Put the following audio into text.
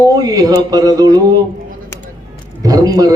ಇಹ ಪರದೊಳು ಧರ್ಮರ.